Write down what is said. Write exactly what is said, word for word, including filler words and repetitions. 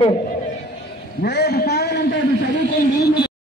ఏది కావాలంటే అది చదువుకోండి.